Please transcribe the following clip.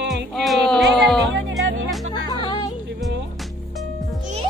Oh. Video nila, pinapakain. Diba?